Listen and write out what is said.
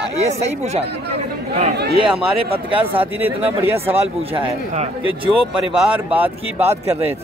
ये सही पूछा। हाँ। ये हमारे पत्रकार साथी ने इतना बढ़िया सवाल पूछा है कि जो परिवारवाद की बात कर रहे थे।